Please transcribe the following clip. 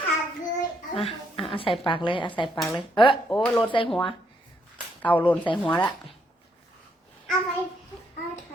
อ่ะอ่ะเอาใส่ปากเลยเอาใส่ปากเลย เออโอ้หล่นใส่หัว เต่าหล่นใส่หัวแล้ว เอาไปเอา